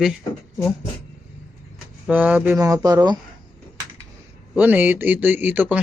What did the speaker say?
Oh. Grabe, mga par, oh. Oh, ito pang.